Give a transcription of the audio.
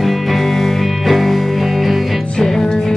Cherry.